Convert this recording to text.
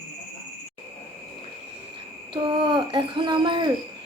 তো এখন আমার।